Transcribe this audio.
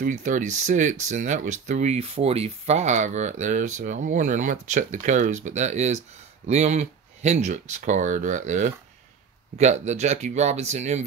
336, and that was 345 right there. So I'm wondering, I'm going to have to check the codes, but that is Liam Hendriks card right there. Got the Jackie Robinson.